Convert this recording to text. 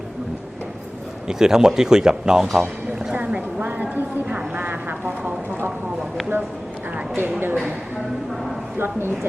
นี่คือทั้งหมดที่คุยกับน้องเขา อาจารย์หมายถึงว่าที่ผ่านมาค่ะพอกพบอกยกเลิก เกณฑ์เดิม ล็อตนี้